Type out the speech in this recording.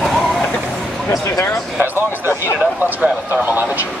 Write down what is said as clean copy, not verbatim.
Mr. As long as they're heated up, let's grab a thermal image.